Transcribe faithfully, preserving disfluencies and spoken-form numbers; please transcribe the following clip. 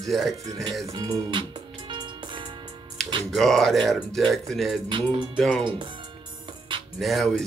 Jackson has moved. And God, Adam Jackson has moved on. Now it's